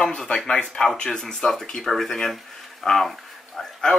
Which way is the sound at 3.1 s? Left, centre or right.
Centre.